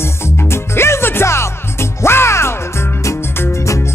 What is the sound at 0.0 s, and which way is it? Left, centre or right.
Music, left.